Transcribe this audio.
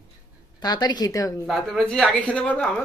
তাড়াতাড়ি খেতে হবে। তাড়াতাড়ি যে আগে খেতে পারবে। আমার।